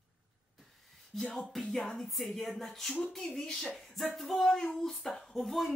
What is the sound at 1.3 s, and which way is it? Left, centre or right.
Speech, centre.